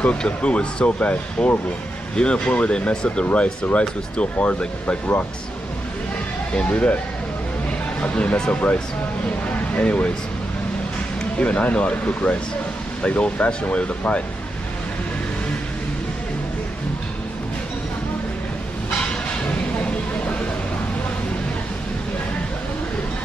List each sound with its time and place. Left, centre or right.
0.0 s speech: left
6.5 s speech: left
8.0 s speech: left
9.8 s speech: left
11.3 s speech: left